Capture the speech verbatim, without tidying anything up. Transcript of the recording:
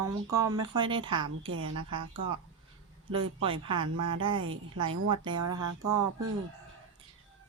ก็ไม่ค่อยได้ถามแกนะคะ ก็ เลยปล่อยผ่านมาได้หลายงวดแล้วนะคะ ก็เพิ่ง